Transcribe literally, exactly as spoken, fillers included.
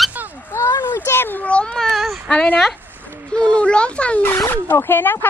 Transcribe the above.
โอ้หนูเจ็บหนูล้มมา อะไรนะ หนูหนูล้มฝั่งนั้น โอเคนั่งพัก